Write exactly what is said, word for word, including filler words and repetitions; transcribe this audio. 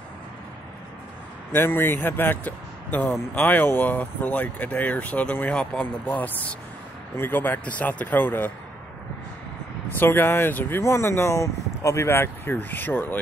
Then we head back to um, Iowa for like a day or so. Then we hop on the bus and we go back to South Dakota. So guys, if you want to know, I'll be back here shortly.